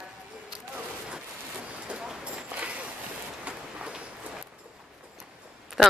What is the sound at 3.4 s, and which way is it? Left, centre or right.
Train, right.